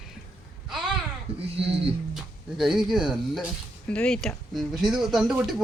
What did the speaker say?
കൈ നിൽക്കുക നല്ല. എന്റെ വെയിറ്റാ. പക്ഷെ ഇത് തണ്ട് പൊട്ടി.